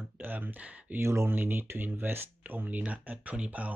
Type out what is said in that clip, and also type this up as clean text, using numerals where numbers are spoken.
You'll only need to invest only £20.